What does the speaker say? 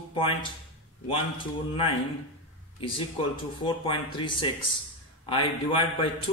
2.129 is equal to 4.36. I divide by 2.